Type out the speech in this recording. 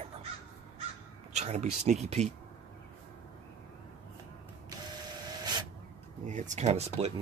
Trying to be sneaky Pete. Yeah, it's kind of splitting.